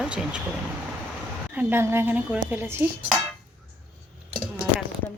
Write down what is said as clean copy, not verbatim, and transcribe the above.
Change করে নেব। আর ডালনা এখানে করে ফেলেছি, আর আলুর দম।